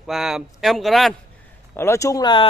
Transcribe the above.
Và Emgrand. Nói chung là.